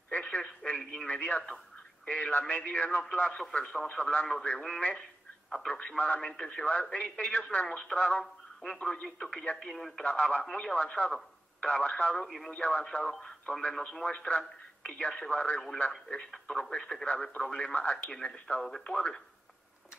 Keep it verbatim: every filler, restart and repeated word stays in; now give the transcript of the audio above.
Ese es el inmediato. El a medio plazo, pero estamos hablando de un mes aproximadamente, se va. Ellos me mostraron un proyecto que ya tienen muy avanzado, trabajado y muy avanzado, donde nos muestran que ya se va a regular este, este grave problema aquí en el estado de Puebla.